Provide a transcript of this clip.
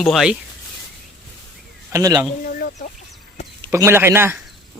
Buhay? Ano lang? Linuluto. Pag malaki na.